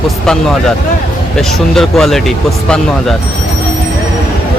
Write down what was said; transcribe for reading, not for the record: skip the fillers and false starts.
55,000। বেশ সুন্দর কোয়ালিটি, 55,000।